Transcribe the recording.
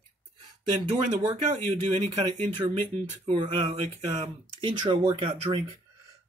Then during the workout, you would do any kind of intermittent or intra-workout drink.